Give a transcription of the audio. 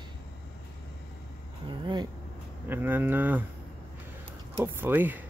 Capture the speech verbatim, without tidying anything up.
All right, and then uh, hopefully.